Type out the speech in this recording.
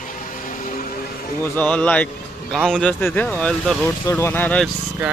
It was all like गाउँ जस्तै थियो, अहिले त रोड सोड बनाएर it's.